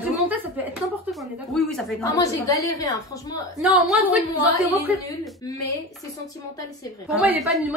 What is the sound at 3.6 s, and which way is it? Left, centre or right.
Speech, centre.